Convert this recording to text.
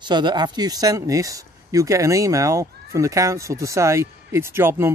So that after you've sent this, you'll get an email from the council to say it's job number.